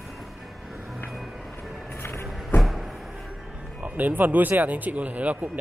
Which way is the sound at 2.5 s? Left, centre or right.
Centre.